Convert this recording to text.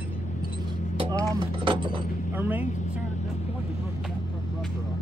Our main concern at this point is ripping that front bumper off.